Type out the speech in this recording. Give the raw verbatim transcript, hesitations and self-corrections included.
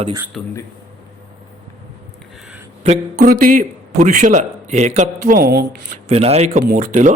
ప్రకృతి పురుషుల ఏకత్వం వినాయక మూర్తిలో.